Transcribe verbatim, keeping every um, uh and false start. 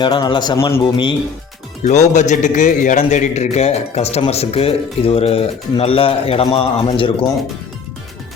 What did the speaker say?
இடம் நல்லா செம்மண் பூமி. லோ பட்ஜெட்டுக்கு இடம் தேடிட்டு இருக்க கஸ்டமர்ஸுக்கு இது ஒரு நல்ல இடமா அமைஞ்சிருக்கும்.